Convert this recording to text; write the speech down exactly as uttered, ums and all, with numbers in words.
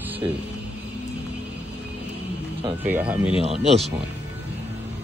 Shit. Trying to figure out how many on this one.